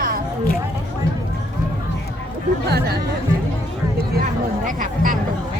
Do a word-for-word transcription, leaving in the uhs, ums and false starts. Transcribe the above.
ตั้งลมได้ค่ะตั้งลมได้.